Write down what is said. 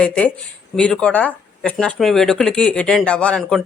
అయితే మీరు కూడా కృష్ణాష్టమి వేడుకలకి అటెండ్ అవ్వాలనుకుంటే.